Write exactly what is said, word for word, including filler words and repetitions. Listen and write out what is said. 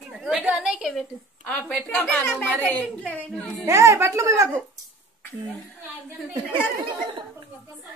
వద్దు, అన్నయ్యకే పెట్టు. ఆ, పెట్టుకోమా నువ్వు మరి. ఏ బట్టలు పోయి మాకు.